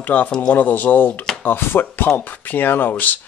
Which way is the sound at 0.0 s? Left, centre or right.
Left.